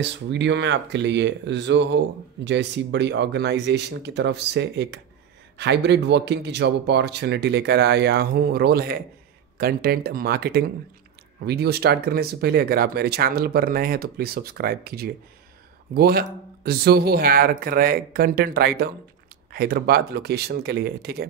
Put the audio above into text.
इस वीडियो में आपके लिए ज़ोहो जैसी बड़ी ऑर्गेनाइजेशन की तरफ से एक हाइब्रिड वर्किंग की जॉब अपॉर्चुनिटी लेकर आया हूँ। रोल है content marketing. Video start करने से पहले अगर आप मेरे चैनल पर नए हैं तो प्लीज़ सब्सक्राइब कीजिए। ज़ोहो हायर कर रहा है content writer Hyderabad location के लिए, ठीक है।